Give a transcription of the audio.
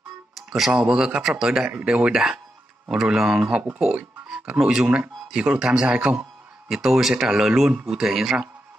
Ksor Bơ khắp sắp tới đại hội đảng rồi là họp quốc hội, các nội dung đấy thì có được tham gia hay không? Thì tôi sẽ trả lời luôn cụ thể như sau.